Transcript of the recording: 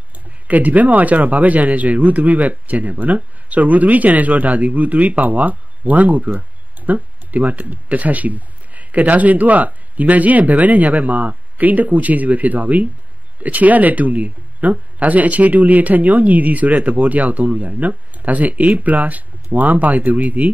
ကဲဒီဘက်မှာကျတော့ဘာပဲကျန်လဲဆိုရင် root 3ပဲကျန်တယ်ပေါ့နော်။ဆိုတော့ root 3ကျန်တယ်ဆိုတော့ဒါဒီ root 3 power 1ကိုပြောတာနော်။ဒီမှာတစ်ထပ်ရှိမယ်။ကဲဒါဆိုရင် သူကဒီမှာချင်းရဲ့ဘယ်ဘက်နဲ့ညာဘက်မှာကိန်းတစ်ခုချင်းစီပဲဖြစ်သွားပြီ။အခြေကလည်းတူနေနော်။ဒါဆိုရင်အခြေတူလျင်ထက်ညွှန်းညီသည်ဆိုတဲ့သဘောတရားကိုသုံးလို့ရတယ်နော်။ဒါဆိုရင် a 1 by 3သည်